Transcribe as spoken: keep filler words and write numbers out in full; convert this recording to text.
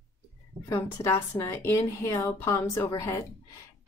From Tadasana, inhale, palms overhead.